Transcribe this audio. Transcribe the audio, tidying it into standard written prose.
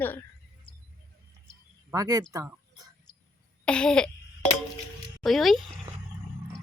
বাঘের দাঁত। ওই ওই।